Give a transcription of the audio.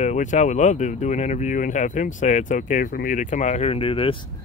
Which I would love to do an interview and have him say it's okay for me to come out here and do this.